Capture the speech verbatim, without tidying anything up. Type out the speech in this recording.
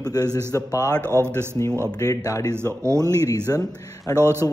Because this is the part of this new update. That is the only reason. And also